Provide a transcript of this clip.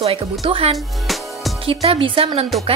Sesuai kebutuhan. Kita bisa menentukan.